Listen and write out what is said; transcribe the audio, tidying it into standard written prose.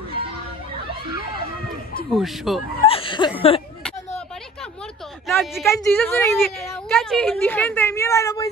Tuyo. Cuando aparezcas muerto. No, Canchi, sos una Canchi indigente de mierda, no puede.